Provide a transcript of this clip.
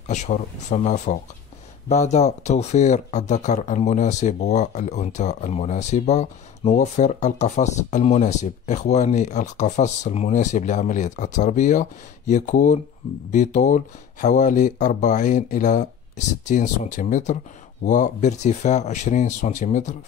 أشهر فما فوق. بعد توفير الذكر المناسب والأنثى المناسبة نوفر القفص المناسب. إخواني، القفص المناسب لعملية التربية يكون بطول حوالي 40 إلى 60 سنتيمتر وبارتفاع 20 سنتيمتر.